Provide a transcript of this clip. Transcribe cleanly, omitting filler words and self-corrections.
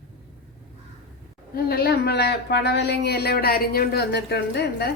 അതല്ല, നമ്മളെ പടവലങ്ങയെല്ലാം ഇവിടെ അരിഞ്ഞുകൊണ്ട് വന്നിട്ടുണ്ട്. എന്താ?